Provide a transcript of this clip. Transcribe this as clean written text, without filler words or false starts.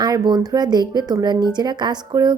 আর বন্ধুরা দেখবে তোমরা নিজেরা কাজ করেও।